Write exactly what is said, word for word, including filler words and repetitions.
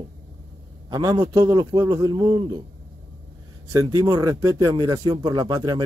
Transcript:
Amamos todos los pueblos del mundo. Sentimos respeto y admiración por la patria americana.